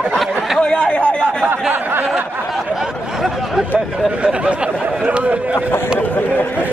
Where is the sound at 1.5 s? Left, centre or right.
Right.